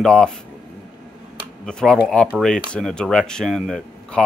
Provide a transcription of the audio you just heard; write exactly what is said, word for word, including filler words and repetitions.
Off, the throttle operates in a direction that